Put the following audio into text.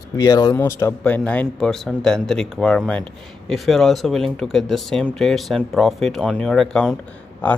We are almost up by 9% than the requirement. If you are also willing to get the same trades and profit on your account,